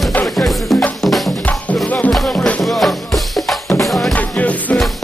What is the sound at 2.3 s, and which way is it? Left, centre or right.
Music, centre.